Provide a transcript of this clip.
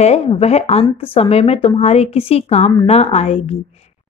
है वह अंत समय में तुम्हारे किसी काम न आएगी।